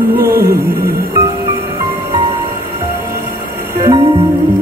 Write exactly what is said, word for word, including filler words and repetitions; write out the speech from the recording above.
(no speech)